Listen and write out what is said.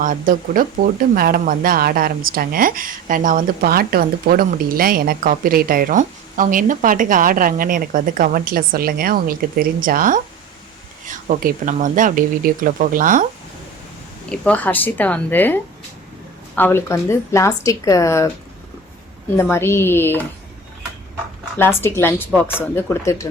அதை கூட போட்டு மேடம் வந்து ஆட ஆரம்பிச்சிட்டாங்க. நான் வந்து பாட்டு வந்து போட முடியல, எனக்கு காப்பிரைட் ஆயிரும். அவங்க என்ன பாட்டுக்கு ஆடுறாங்கன்னு எனக்கு வந்து கமெண்ட்டில் சொல்லுங்கள் உங்களுக்கு தெரிஞ்சால். ஓகே, இப்போ நம்ம வந்து அப்படியே வீடியோக்குள்ளே போகலாம். இப்போ ஹர்ஷிதா வந்து அவளுக்கு வந்து பிளாஸ்டிக் இந்த மாதிரி plastic lunch box வந்து கொடுத்துட்டு.